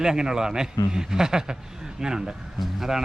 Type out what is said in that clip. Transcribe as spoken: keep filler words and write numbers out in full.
അങ്ങനെയുള്ളതാണ്, അങ്ങനെയുണ്ട്. അതാണ്.